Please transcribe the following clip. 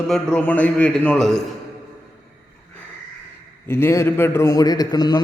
ബെഡ്റൂമാണ് ഈ വീടിനുള്ളത്. ഇനി ഒരു ബെഡ്റൂം കൂടി എടുക്കണമെന്നുണ്ടെങ്കിൽ.